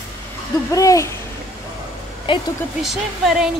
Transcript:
Добре. Ето тук пише варени.